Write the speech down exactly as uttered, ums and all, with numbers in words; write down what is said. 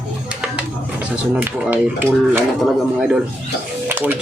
Sa sunod po ay full ano talaga mga idol. Full.